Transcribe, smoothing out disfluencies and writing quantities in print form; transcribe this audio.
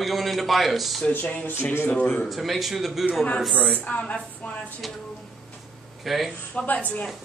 We going into BIOS? To change the boot order. To make sure the boot order is right. F1, F2. Okay. What buttons do we have?